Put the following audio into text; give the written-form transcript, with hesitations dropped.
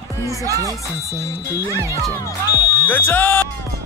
Music licensing reimagined. Good job!